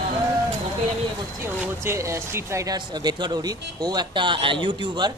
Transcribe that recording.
ওকে আমি করছি, ও হচ্ছে স্ট্রিট রাইডার্স বেথুয়াডহরি, ও একটা ইউটিউবার।